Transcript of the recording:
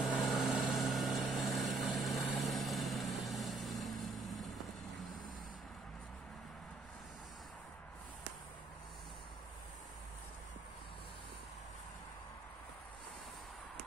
(no speech)